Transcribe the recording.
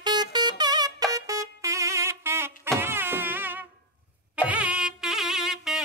(no speech)